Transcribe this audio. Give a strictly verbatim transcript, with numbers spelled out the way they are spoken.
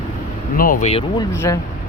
Новий руль вже.